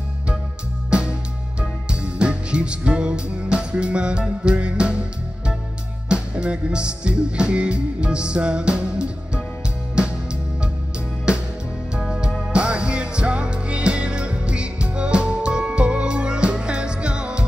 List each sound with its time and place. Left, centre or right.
1.6 s music: centre
6.0 s music: centre
12.1 s music: centre